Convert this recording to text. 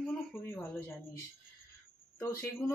খুবই ভালো জানিস। তো সেগুলো।